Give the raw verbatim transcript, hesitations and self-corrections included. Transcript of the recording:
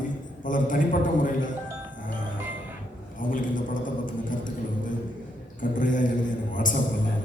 பலர் தனிப்பட்ட முறையில் அவங்களுக்கு இந்த படத்தை பற்றின கருத்துக்களை வந்து கட்டுரையாக எழுதி எனக்கு வாட்ஸ்அப்லலாம்.